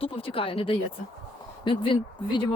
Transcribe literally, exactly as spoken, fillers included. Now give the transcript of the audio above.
Тупо втікає, не дається. Він, він видимо,